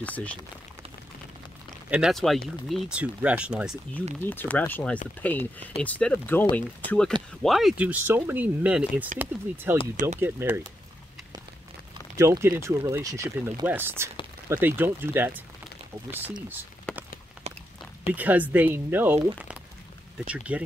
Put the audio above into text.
Decision. And that's why you need to rationalize it. You need to rationalize the pain instead of going to a... Why do so many men instinctively tell you don't get married? Don't get into a relationship in the West, but they don't do that overseas? Because they know that you're getting